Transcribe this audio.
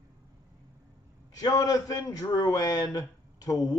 Jonathan Drouin to